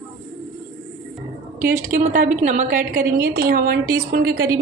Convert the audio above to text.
Test के मुताबिक नमक ऐड करेंगे। तो यहाँ 1 टीस्पून के करीब।